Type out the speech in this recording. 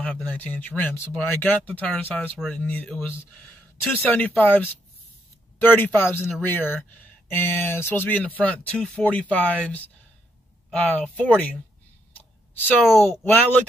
Have the 19-inch rim. So, but I got the tire size where it needed. It was 275s, 35s in the rear, and it's supposed to be in the front 245s, 40. So when I looked